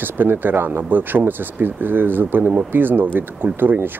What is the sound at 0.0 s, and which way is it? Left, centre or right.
Speech, right.